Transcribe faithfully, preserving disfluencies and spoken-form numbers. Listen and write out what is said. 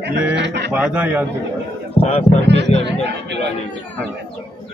ये वादा याद दिला। चार साल के लिए अभी तक पूरा नहीं हुआ। हाँ।